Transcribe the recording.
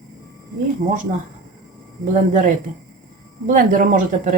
І можна блендерити. Блендером можете.